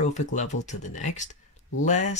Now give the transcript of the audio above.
Trophic level to the next, less.